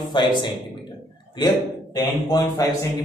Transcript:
Centimetre. Clear? 10.5 centimetre.